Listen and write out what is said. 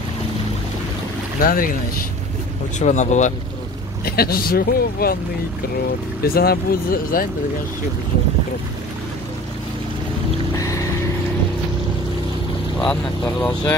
Да, Андрей Геннадьевич? Лучше бы она была. Жеванный крот. Если она будет занята, то, конечно, еще будет жеванный крот. Ладно, продолжаем.